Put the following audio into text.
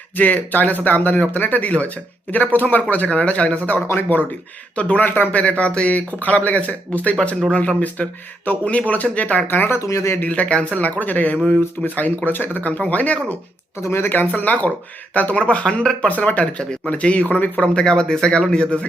যে চায়নার সাথে আমদানি রপ্তানি একটা ডিল হয়েছে, যেটা প্রথমবার করেছে কানাডা চায়নার সাথে, অনেক বড় ডিল। তো ডোনাল্ড ট্রাম্পের এটাতে খুব খারাপ লেগেছে, বুঝতেই পারছেন Donald Trump mister. তো উনি বলেছেন যে কানাডা, তুমি যদি এই ডিলটা ক্যান্সেল না করো, যেটা এমওইউ তুমি সাইন করেছো, এটা তো কনফার্ম হয়নি এখনো, তো তুমি যদি ক্যান্সেল না করো তাহলে তোমার উপর 100% আবার ট্যারিফ চাপিয়ে, মানে যেই ইকোনমিক ফোরাম থেকে আবার দেশে গেল, নিজের দেশে।